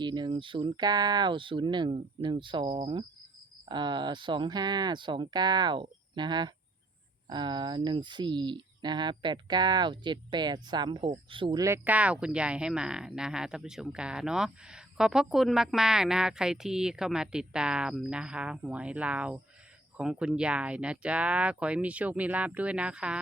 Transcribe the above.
1 09 01 12 25 29 นะคะ 14 นะคะ 89 78 36 0 และ 9 คุณยายให้มานะคะท่านผู้ชมคะเนาะขอบพระคุณมาก ๆ นะคะ ใครที่เข้ามาติดตามนะคะ หวยลาว ของคุณยายนะจ๊ะ ขอให้มีโชคมีลาภด้วยนะคะ